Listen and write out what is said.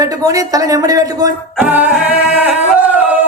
పెట్టుకొని తల నెమ్మడి పెట్టుకొని.